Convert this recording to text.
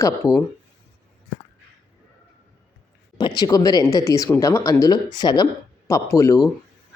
Cup. పచ్చి కొబ్బరి ఎంత తీసుకుంటామో అందులో సగం పప్పులు.